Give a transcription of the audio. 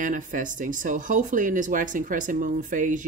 Manifesting. So hopefully in this waxing crescent moon phase,